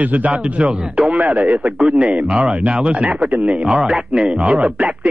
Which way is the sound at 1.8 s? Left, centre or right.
Centre.